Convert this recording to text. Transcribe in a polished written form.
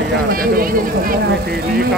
อยากจะดูเวทีนี้ครับ